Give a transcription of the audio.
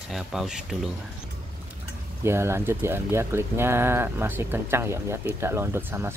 Saya pause dulu. Ya lanjut ya Om ya, kliknya masih kencang ya Om ya, tidak londot sama